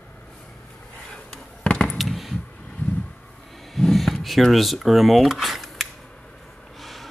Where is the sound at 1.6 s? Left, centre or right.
Left.